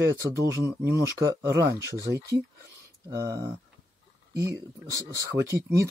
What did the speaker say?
Должен немножко раньше зайти и схватить нитку.